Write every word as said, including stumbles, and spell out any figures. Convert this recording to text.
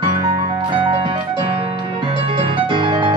(no speech)